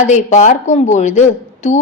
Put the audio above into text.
அதை பார்க்கும் பொழுது.